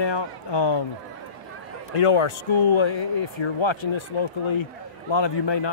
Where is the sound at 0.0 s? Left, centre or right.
Left.